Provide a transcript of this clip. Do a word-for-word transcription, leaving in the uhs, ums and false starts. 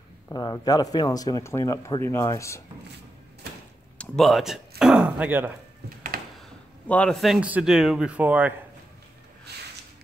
But I've got a feeling it's gonna clean up pretty nice. But I got a lot of things to do before I